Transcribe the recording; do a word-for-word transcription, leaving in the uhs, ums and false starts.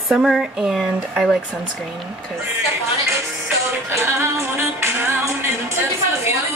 Summer and I like sunscreen because